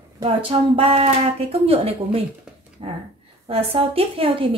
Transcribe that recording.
Vào trong ba cái cốc nhựa này của mình. Và sau tiếp theo thì mình.